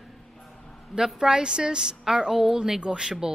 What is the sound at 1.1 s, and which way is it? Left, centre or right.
A woman's voice, centre.